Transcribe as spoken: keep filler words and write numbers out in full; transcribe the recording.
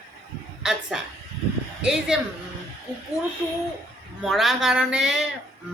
আচ্ছা, এই যে কুকুৰটো মৰাৰ কাৰণে।